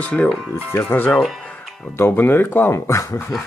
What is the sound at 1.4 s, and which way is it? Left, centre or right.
Music, left.